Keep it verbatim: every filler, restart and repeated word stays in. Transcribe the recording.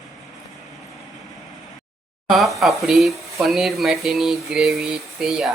આ આપણી પનીર માટેની ગ્રેવી તૈયાર.